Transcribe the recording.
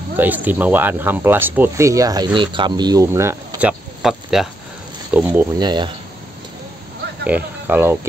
Keistimewaan hamplas putih ya, ini kambiumnya cepet ya tumbuhnya ya. Oke, kalau